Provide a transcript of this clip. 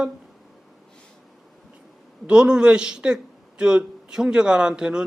너는 왜 시댁 형제간한테는.